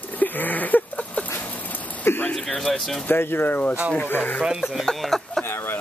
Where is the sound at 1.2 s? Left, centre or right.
Left.